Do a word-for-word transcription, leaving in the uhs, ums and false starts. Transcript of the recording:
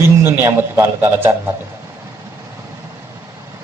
বিভিন্ন নিয়ামত দিবা আল্লাহ তাআলা জান্নাতে।